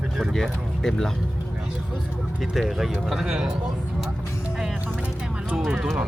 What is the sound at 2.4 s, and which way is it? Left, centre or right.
Speech, centre.